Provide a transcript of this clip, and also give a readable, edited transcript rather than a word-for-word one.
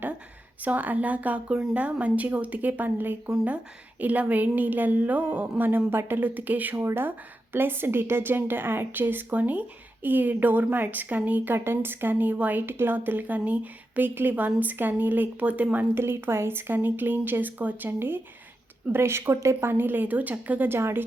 So అలా కాకుండా మంచిగా ఉతికే పని లేకుండా ఇలా వేడి నీళ్ళల్లో మనం బట్టలు ఉతికే soda plus detergent add చేసుకొని ఈ డోర్ మ్యాట్స్ కానీ, కర్టన్స్ కానీ, వైట్ క్లాత్లు కానీ వీక్లీ వన్స్ కానీ లేకపోతే మంత్లీ ట్వైస్ కానీ క్లీన్ చేసుకోవచ్చండి. బ్రష్ కొట్టే పని లేదు, చక్కగా జాడి.